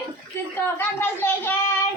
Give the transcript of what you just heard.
తీసుకో, కంగ్రాచులేషన్.